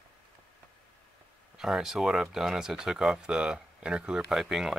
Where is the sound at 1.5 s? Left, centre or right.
Centre.